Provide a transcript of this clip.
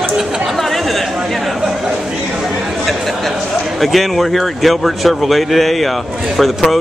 I'm not into that, you know. Again, we're here at Gilbert Chevrolet today for the Pro.